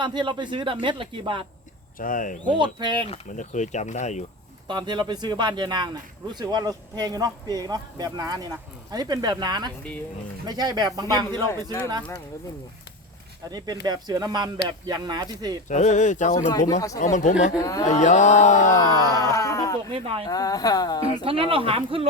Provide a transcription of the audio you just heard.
ตอนที่เราไปซื้อน่ะเม็ดละกี่บาท ใช่ โคตรแพง มันจะเคยจำได้อยู่ ตอนที่เราไปซื้อบ้านยายนางน่ะรู้สึกว่าเราแพงอยู่เนาะพี่เอกเนาะแบบหนานี่นะอันนี้เป็นแบบหนานะ อย่างดี อืม ไม่ใช่แบบบางๆที่เราไปซื้อนะ นั่งแล้วนิ่มอยู่ อันนี้เป็นแบบเสือน้ำมันแบบอย่างหนาพิเศษ เฮ้ยเฮ้ยจะเอามันผมเหรอเอามันผมเหรอไอ้ยา มาปกนิดหน่อย ทั้งนั้นเราหามขึ้น